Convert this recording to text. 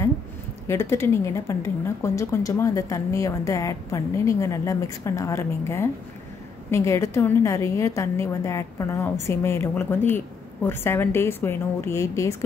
எடுத்துகிட்டு நீங்கள் என்ன பண்ணுறீங்கன்னா கொஞ்சம் கொஞ்சமாக அந்த தண்ணியை வந்து ஆட் பண்ணி நீங்கள் நல்லா மிக்ஸ் பண்ண ஆரம்பிங்க. நீங்கள் எடுத்தோடனே நிறைய தண்ணி வந்து ஆட் பண்ணணும் அவசியமே இல்லை. உங்களுக்கு வந்து ஒரு 7 டேஸ் வேணும், ஒரு 8 டேஸ்க்கு.